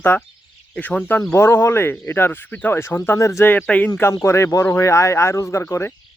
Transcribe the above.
এই সন্তান বড় হলে এটার পিতা সন্তানের যে একটা ইনকাম করে, বড় হয়ে আয় রোজগার করে।